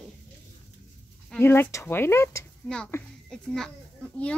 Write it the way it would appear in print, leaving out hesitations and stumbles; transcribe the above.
You like toilet? No, it's not. You.